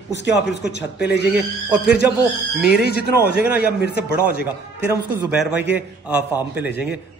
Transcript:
उसके बाद फिर उसको छत पे ले जाएंगे और फिर जब वो मेरे ही जितना हो जाएगा ना या मेरे से बड़ा हो जाएगा, फिर हम उसको जुबैर भाई के फार्म पे ले जाएंगे।